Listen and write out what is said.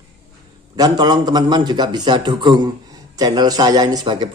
Dan tolong teman-teman juga bisa dukung channel saya ini sebagai